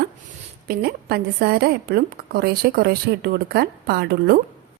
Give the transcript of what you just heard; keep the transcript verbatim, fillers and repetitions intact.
പിന്നെ പഞ്ചസാര എപ്പോഴും കുറേശ്ശെ കുറേശ്ശെ ഇട്ട് കൊടുക്കാൻ പാടുള്ളൂ.